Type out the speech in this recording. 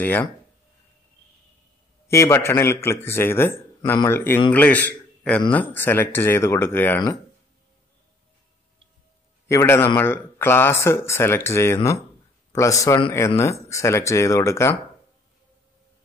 ചെയ്യാം. ഈ ബട്ടണിൽ ക്ലിക്ക് ചെയ്ത് നമ്മൾ ഇംഗ്ലീഷ് എന്ന് സെലക്ട് ചെയ്ത് കൊടുക്കുകയാണ്. ഇവിടെ നമ്മൾ ക്ലാസ് സെലക്ട് ചെയ്യുന്നു. +1 എന്ന് സെലക്ട് ചെയ്ത് കൊടുക്കാം.